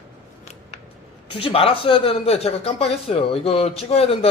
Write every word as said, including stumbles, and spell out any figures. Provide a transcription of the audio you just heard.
주지 말았어야 되는데 제가 깜빡했어요. 이거 찍어야 된다.